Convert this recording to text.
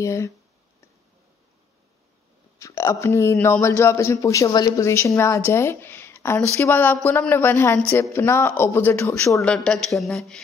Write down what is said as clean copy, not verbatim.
है। अपनी नॉर्मल जो आप इसमें पुशअप वाली पोजीशन में आ जाए एंड उसके बाद आपको ना अपने वन हैंड से अपना opposite shoulder touch करना है।